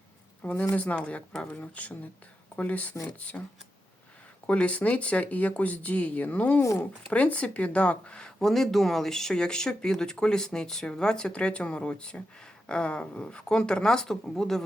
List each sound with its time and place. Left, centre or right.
0.4 s speech: left
4.4 s speech: centre